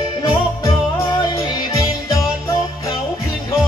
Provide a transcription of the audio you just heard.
นกน้อยบินจรนกเขาคืนคอ